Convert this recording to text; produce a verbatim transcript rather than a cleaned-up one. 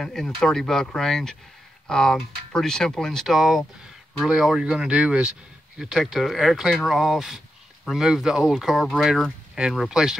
In the thirty buck range. Um, pretty simple install. Really all you're gonna do is you take the air cleaner off, remove the old carburetor, and replace the